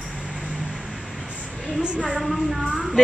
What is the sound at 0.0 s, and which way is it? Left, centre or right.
Vehicle, centre.